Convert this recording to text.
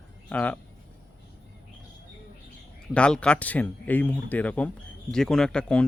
ডাল কাটছেন এই মুহূর্তে এরকম যে কোনো একটা।